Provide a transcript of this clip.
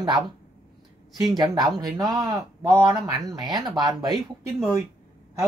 Động. Xuyên vận động thì nó bo nó mạnh mẽ, nó bền bỉ phút 90.